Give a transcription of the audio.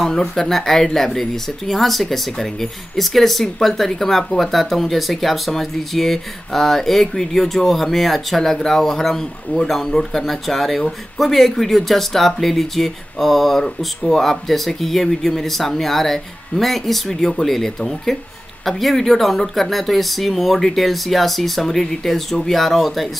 Download करना add library से, तो यहाँ से कैसे करेंगे, इसके लिए सिंपल तरीका मैं आपको बताता हूँ। जैसे कि आप समझ लीजिए एक वीडियो जो हमें अच्छा लग रहा हो और हम वो डाउनलोड करना चाह रहे हो, कोई भी एक वीडियो जस्ट आप ले लीजिए और उसको आप, जैसे कि ये वीडियो मेरे सामने आ रहा है, मैं इस वीडियो को ले लेता हूँ। ओके, अब ये वीडियो डाउनलोड करना है तो ये सी मोर डिटेल्स या सी समरी डिटेल्स जो भी आ रहा होता है, इस